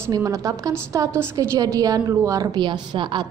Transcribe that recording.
Resmi menetapkan status kejadian luar biasa.